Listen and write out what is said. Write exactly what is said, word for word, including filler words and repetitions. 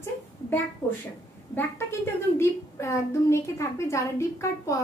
Back portion, ব্যাকটা কিন্তু একদম deep, একদম নেকে থাকবে। যারা ডিপ কাট।